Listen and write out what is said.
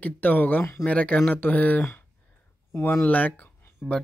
कितना होगा? मेरा कहना तो है 1 लाख, बट।